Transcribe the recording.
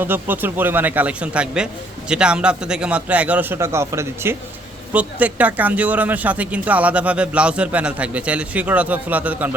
মধ্যে প্রচুর পরিমাণে কালেকশন থাকবে, যেটা আমরা আপনাদেরকে মাত্র 1100 টাকা অফারে দিচ্ছি। প্রত্যেকটা কাঞ্জিভরমের সাথে কিন্তু আলাদাভাবে ব্লাউজের প্যানেল থাকবে, চাইলে থ্রি কোয়ার্টার অথবা ফুল হাতের কনভার্ট।